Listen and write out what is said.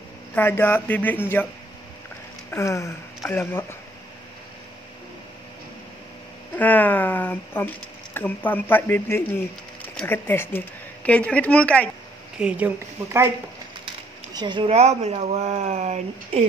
Terhadap Beyblade ni jap. Alamak. Keempat-empat Beyblade ni kita akan test dia. Okey, jom kita mulakan. Okey, jom kita mulakan. Shasura melawan.